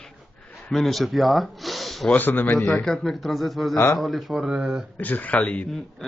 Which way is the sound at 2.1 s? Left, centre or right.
Left.